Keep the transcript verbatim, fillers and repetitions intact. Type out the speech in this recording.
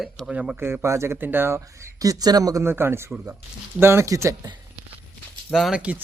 അപ്പോൾ നമുക്ക് പാചകത്തിന്റെ ആ കിച്ചൺ നമുക്കൊന്ന് കാണിച്ചു കൊടുക്കാം. ഇതാണ് കിച്ചൺ, ഇതാണ് കിച്ചൺ.